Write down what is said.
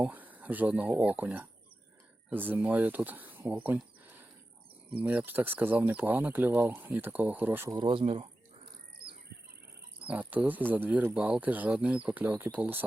Жодного окуня. Зимою тут окунь, ну, я б так сказав, непогано клював і такого хорошого розміру. А тут за дві рибалки жодної покльовки полоса.